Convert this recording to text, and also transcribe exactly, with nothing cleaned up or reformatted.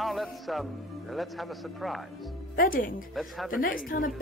Now let's, um, let's have a surprise. Bedding. The Let's have a dream next kind of